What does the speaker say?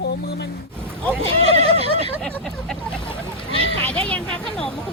โหมือมัน โอเค ไหนขายได้ยังคะขนมคุณ